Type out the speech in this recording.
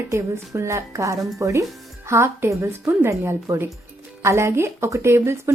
Table స్పూన్ల కారం పొడి, half table spoon ధనియాల పొడి, అలాగే 1 టేబుల్ స్పూన్.